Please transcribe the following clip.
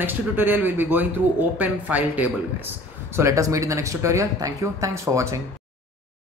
Next tutorial we'll be going through open file table, guys. So let us meet in the next tutorial. Thank you. Thanks for watching.